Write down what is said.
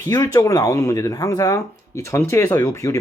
비율적으로 나오는 문제들은 항상 이 전체에서 요 비율이